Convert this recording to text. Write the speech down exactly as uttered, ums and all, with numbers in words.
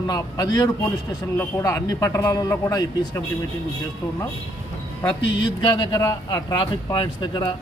ఉన్న పదిహేడు పోలీస్ స్టేషన్లలో కూడా, అన్ని పట్టణాలలో కూడా ఈ పీస్ కమిటీ మీటింగులు చేస్తూ ఉన్నాం. ప్రతి ఈద్గా దగ్గర, ఆ ట్రాఫిక్ పాయింట్స్ దగ్గర.